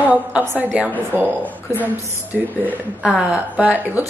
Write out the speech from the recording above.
Top upside down before because I'm stupid. But it looked